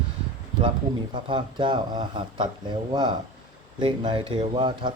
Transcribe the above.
พระผู้มีพระภาคเจ้าอาหากตรัสแล้วว่า เลขในเทวทัต